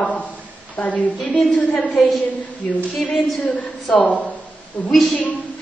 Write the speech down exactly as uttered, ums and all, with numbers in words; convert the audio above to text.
But you give in to temptation, you give in to so wishing.